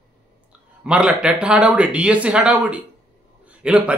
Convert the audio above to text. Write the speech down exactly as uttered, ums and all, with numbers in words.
మరలా టెట్ హడావుడి, డిఎస్సి హడావుడి, ఇలా.